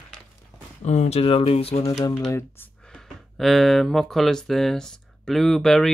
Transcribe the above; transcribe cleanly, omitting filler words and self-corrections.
Oh, did I lose one of them lids? What colour's this? Blueberry.